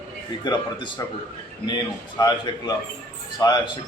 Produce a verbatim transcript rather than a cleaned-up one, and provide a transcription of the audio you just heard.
విగ్రహ ప్రతిష్టకు నేను సాయశక్తుల సాయశక్తి.